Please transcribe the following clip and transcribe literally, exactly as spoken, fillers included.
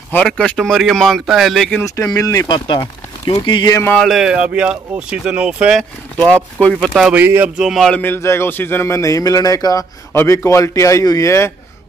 हर customer ये मांगता है, लेकिन उस टाइम मिल नहीं पाता, क्योंकि ये माल अभी सीजन ऑफ है। तो आपको भी पता है भाई, अब जो माल मिल जाएगा उस सीजन में नहीं मिलने का। अभी क्वालिटी आई हुई है।